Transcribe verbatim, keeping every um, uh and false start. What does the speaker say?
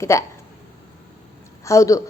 ಇದೆ. ಹೌದು.